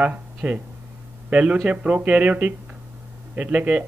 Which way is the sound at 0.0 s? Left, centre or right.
Right.